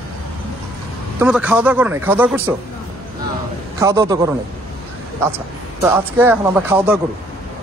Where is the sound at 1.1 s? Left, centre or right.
Centre.